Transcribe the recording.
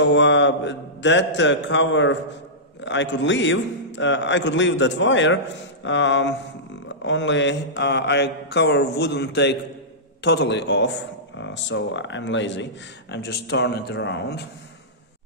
That cover I could leave. I could leave that wire. Only I cover wouldn't take totally off. So I'm lazy. I'm just turn it around.